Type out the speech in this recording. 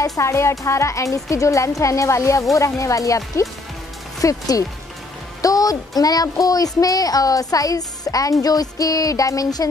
18.5 and इसकी जो length रहने वाली है वो रहने वाली है आपकी 50। तो मैंने आपको इसमें साइज़ एंड जो इसकी डायमेंशन।